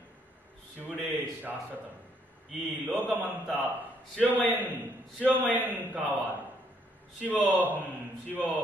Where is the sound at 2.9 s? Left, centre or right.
Right.